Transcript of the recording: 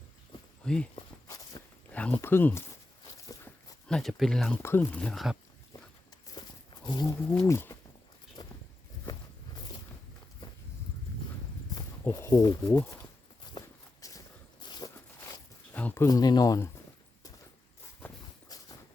เฮ้ย รังผึ้ง น่าจะเป็นรังผึ้งนะครับ โอ้ย โอ้โห รังผึ้งแน่นอน